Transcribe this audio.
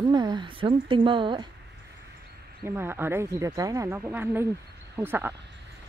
Sớm tinh mơ ấy. Nhưng mà ở đây thì được cái là nó cũng an ninh, không sợ.